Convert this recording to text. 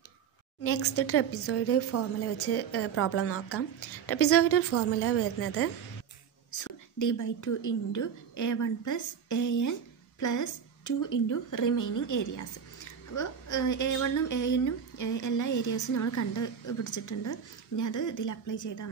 Next trapezoid formula വെച്ച് problem നോക്കാം. Trapezoidal formula വരുന്നത് d by 2 into a1 plus an plus 2 into remaining areas. അപ്പോൾ A വണ്ണും A എന്നും എല്ലാ ഏരിയാസും നമ്മൾ കണ്ട് പിടിച്ചിട്ടുണ്ട്. ഇനി അത് ഇതിൽ അപ്ലൈ ചെയ്താൽ.